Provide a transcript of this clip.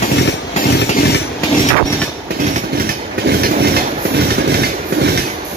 (no speech)